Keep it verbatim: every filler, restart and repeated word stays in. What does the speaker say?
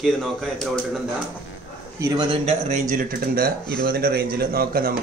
ചെയ്ത് നോക്കാം എത്ര വോൾട്ട് ഉണ്ട്. എന്താ ഇരുപതിന്റെ റേഞ്ചിൽ ഇട്ടിട്ടുണ്ട്. ഇരുപതിന്റെ റേഞ്ചിൽ നോക്കാം നമുക്ക്.